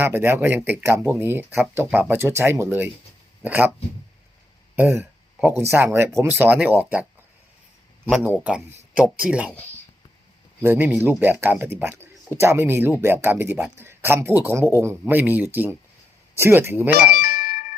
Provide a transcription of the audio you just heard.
ไปแล้วก็ยังติดกรรมพวกนี้ครับต้องปรับมาชดใช้หมดเลยนะครับ เพราะคุณสร้างไว้ผมสอนให้ออกจาก มโนกรรม จบที่เรา เลยไม่มีรูปแบบการปฏิบัติพระเจ้าไม่มีรูปแบบการปฏิบัติคำพูดของพระองค์ไม่มีอยู่จริง เชื่อถือไม่ได้